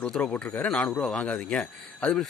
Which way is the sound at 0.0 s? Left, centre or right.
Centre.